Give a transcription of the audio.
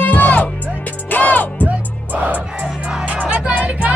Mata ele,